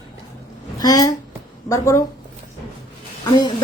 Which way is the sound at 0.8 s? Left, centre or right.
Centre.